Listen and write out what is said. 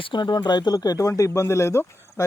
చేసుకున్నటువంటి రైతులకు ఎటువంటి ఇబ్బంది లేదు.